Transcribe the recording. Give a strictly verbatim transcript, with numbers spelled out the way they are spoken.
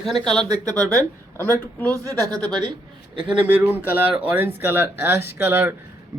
এখানে কালার দেখতে পারবেন, আমরা একটু ক্লোজলি দেখাতে পারি। এখানে maroon colour, orange colour, ash colour.